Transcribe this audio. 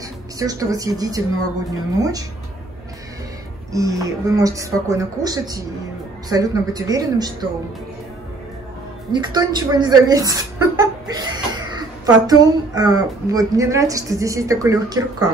Все, что вы съедите в новогоднюю ночь. И вы можете спокойно кушать и абсолютно быть уверенным, что никто ничего не заметит. Потом, вот мне нравится, что здесь есть такой легкий рукав.